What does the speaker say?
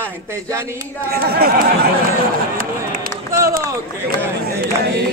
Gente llanera. Todo, qué buena gente llanera.